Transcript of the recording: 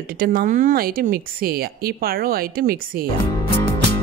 ഇട്ടിട്ട് നന്നായിട്ട് മിക്സ് ചെയ്യുക. ഈ പഴമായിട്ട് മിക്സ് ചെയ്യുക.